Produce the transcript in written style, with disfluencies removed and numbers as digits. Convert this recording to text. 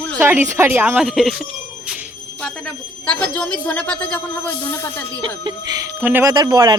Sorry sorry, আমাদের পাতাটা। তারপর জমির ধনে পাতা যখন হবে ওই ধনে পাতা দিয়ে হবে। ধনে পাতার বড়া।